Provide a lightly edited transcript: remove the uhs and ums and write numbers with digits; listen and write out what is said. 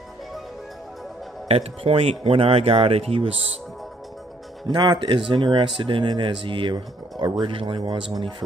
At the point when I got it, he was not as interested in it as he originally was when he